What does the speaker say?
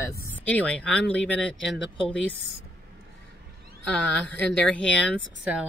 Anyway, I'm leaving it in the police, in their hands. So.